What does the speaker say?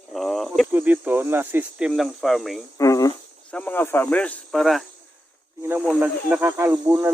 Ko dito na system ng farming sa mga farmers para tingnan mo, nakakalbo na.